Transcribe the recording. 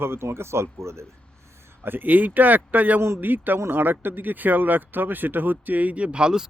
তোমাকে সলভ করে দেবে। আচ্ছা, এইটা একটা যেমন দিক, তেমন আর একটা দিকে খেয়াল রাখতে হবে, সেটা হচ্ছে এই যে ভালো।